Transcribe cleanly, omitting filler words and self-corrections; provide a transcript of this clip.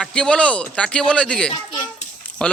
তাকিয়ে বলো, তাকিয়ে বলো এদিকে। বলো।